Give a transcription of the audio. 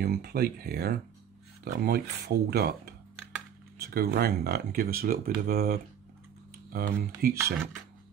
Plate here that I might fold up to go round that and give us a little bit of a heat sink.